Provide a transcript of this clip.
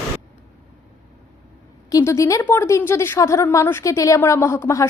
কিন্তু দিনের পর দিন যদি সাধারণ মানুষকে তেলিয়ামুড়া মহকুমা।